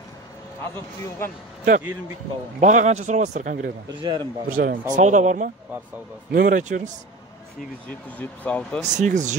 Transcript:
Азот құйылған. Так. Желінбейді баллон. Баға қанша сұрап жатсыздар конкретно? 1,5 баға. 1,5. Сауда бар ма? Бар сауда. Нөмір айтып жіберіңіз. 8 776. 8.